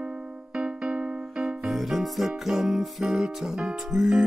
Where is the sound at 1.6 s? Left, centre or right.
Centre.